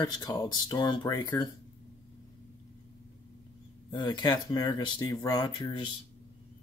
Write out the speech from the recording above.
It's called Stormbreaker. Captain America, Steve Rogers.